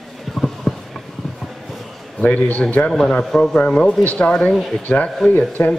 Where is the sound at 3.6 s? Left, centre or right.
Left.